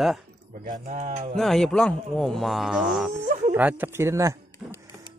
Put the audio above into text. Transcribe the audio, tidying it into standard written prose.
Baganal. Nah, iya pulang. Oh, ma. Racap sidin nah.